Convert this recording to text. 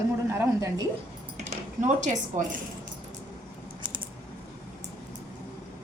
13.5 ఉందండి, నోట్ చేసుకోవాలి.